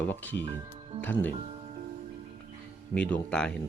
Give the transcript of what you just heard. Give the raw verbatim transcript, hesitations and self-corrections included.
วัคคีย์ท่านหนึ่ง มีดวงตาเห็น